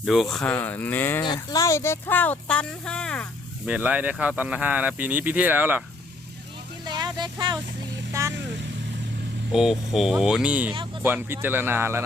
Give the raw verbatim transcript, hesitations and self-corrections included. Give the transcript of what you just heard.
ดูข้าวเนี่ย เจ็ดไร่ได้ข้าวตันห้า เม็ดไร่ได้ข้าวตันห้านะ ปีนี้ปีที่แล้วล่ะ ปีที่แล้วได้ข้าวสี่ตัน โอ้โห นี่ควรพิจารณาแล้ว